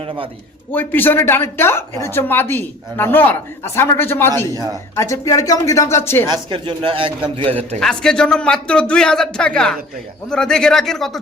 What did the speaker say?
মাদি। ওই পিছনে ডানেরটা এটা হচ্ছে মাদি না নর, আর সামনেটা হচ্ছে মাদি। মাদি, হ্যাঁ। আচ্ছা, পেয়ার কেমন কি দাম চাচ্ছে? আজকের জন্য একদম 2000 টাকা। আজকের জন্য মাত্র 2000 টাকা। 2000 টাকা। বন্ধুরা দেখে রাখেন কত।